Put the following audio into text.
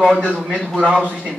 De Desenvolvimento Rural Sustentável.